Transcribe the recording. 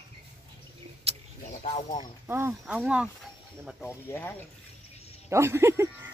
Dạ là cá âu ngon. Âu ngon. Nhưng mà trộn dễ hái. Trộn.